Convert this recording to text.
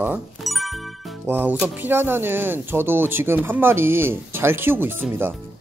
와, 우선 피라냐는 저도 지금 한 마리 잘 키우고 있습니다.